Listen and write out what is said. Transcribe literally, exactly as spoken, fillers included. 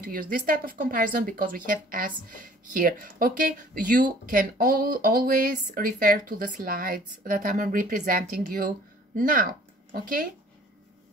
To use this type of comparison because we have S here. Okay, you can all always refer to the slides that I'm representing you now. Okay.